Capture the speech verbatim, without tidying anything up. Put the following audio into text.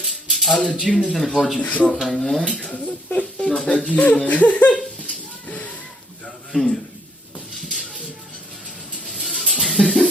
Ale dziwny ten chodzik trochę, nie? Trochę dziwny. Hmm.